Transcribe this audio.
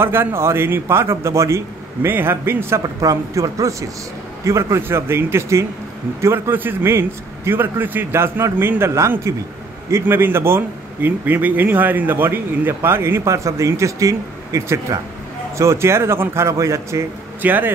Organ or any part of the body may have been suffered from tuberculosis. Tuberculosis of the intestine. Tuberculosis means, tuberculosis does not mean the lung TB. It may be in the bone, may be anywhere in the body, in the part, any parts of the intestine, etc. So চেহারা যখন খারাপ হয়ে যাচ্ছে, চেহারা।